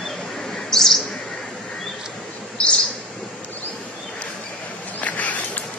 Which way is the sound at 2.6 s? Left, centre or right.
Left.